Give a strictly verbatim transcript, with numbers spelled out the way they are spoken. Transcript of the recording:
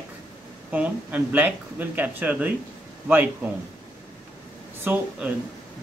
Pawn and black will capture the white pawn. So uh,